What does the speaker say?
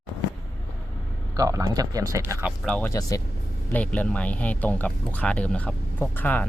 ก็หลังจากเปลี่ยนเสร็จนะครับ เราก็จะเซต เลขเรือนไมล์ให้ตรงกับลูกค้าเดิมนะครับ พวกค่า